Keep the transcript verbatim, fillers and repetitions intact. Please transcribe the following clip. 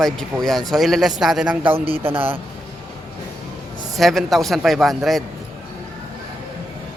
five G po yan. So, ile-less natin ang down dito na seven thousand five hundred.